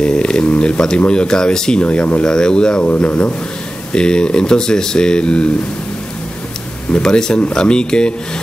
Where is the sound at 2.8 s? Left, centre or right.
Left.